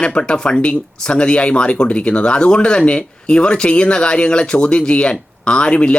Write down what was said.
പ്രധാനപ്പെട്ട ഫണ്ടിങ് സംഗതിയായി മാറിക്കൊണ്ടിരിക്കുന്നത്. അതുകൊണ്ട് തന്നെ ഇവർ ചെയ്യുന്ന കാര്യങ്ങളെ ചോദ്യം ചെയ്യാൻ ആരുമില്ല.